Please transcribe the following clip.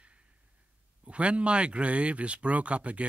When my grave is broke up again.